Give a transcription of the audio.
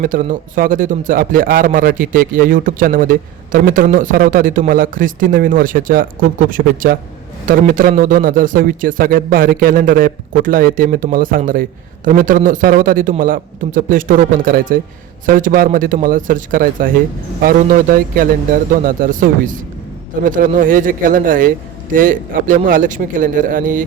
मित्रांनो, स्वागत आहे तुमचं आपले आर मराठी टेक या यूट्यूब चॅनलमध्ये. तर मित्रांनो, सर्वात आधी तुम्हाला ख्रिस्ती नवीन वर्षाच्या खूप खूप शुभेच्छा. तर मित्रांनो, 2026चे सगळ्यात भारी कॅलेंडर ॲप कुठलं आहे ते मी तुम्हाला सांगणार आहे. तर मित्रांनो, सर्वात आधी तुम्हाला तुमचं play store open करायचं आहे. सर्च बारमध्ये तुम्हाला सर्च करायचं आहे अरुणोदय कॅलेंडर 2026. तर मित्रांनो, हे जे कॅलेंडर आहे ते आपल्या महालक्ष्मी कॅलेंडर आणि